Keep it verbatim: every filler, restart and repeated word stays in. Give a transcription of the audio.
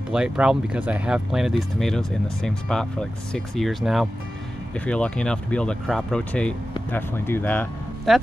Blight problem because I have planted these tomatoes in the same spot for like six years now. If you're lucky enough to be able to crop rotate, definitely do that. That's